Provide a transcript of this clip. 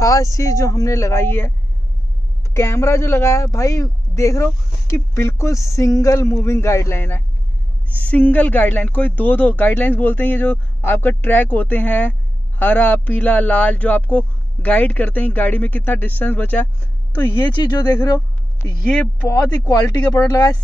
खास चीज़ जो हमने लगाई है, कैमरा जो लगाया है भाई, देख रहे हो कि बिल्कुल single moving guideline है, सिंगल गाइडलाइन, कोई दो दो गाइडलाइंस बोलते हैं। ये जो आपका ट्रैक होते हैं हरा पीला लाल, जो आपको गाइड करते हैं गाड़ी में कितना डिस्टेंस बचा है। तो ये चीज़ जो देख रहे हो ये बहुत ही क्वालिटी का प्रोडक्ट लगा है।